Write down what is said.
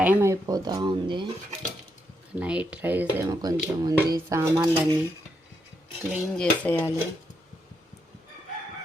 Time అయిపోతూ ఉంది. Night rice ఏమో కొంచెం ఉంది. సామాన్లన్నీ క్లీన్ చేసేయాలి.